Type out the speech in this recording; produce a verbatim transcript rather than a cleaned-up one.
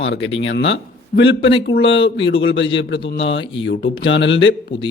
Marketing എന്ന വിൽപ്പനയ്ക്കുള്ള വീടുകൾ പരിചയപ്പെടുത്തുന്ന ഈ യൂട്യൂബ് ചാനലിന്റെ പുതിയ.